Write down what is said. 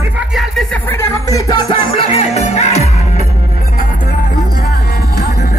If a girl this afraid, I gonna beat out her blood. Hey.